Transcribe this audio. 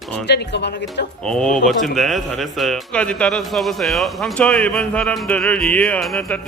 진짜니까 말하겠죠? 오, 멋진데 잘했어요. 끝까지 따라서 써보세요. 상처 입은 사람들을 이해하는 따뜻.